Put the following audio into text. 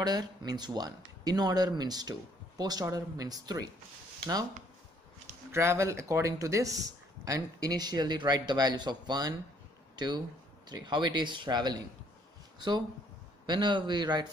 Order means 1, in order means 2, postorder means 3. Now travel according to this and initially write the values of 1, 2, 3, how it is traveling. So whenever we write